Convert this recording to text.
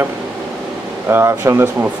I've shown this one before.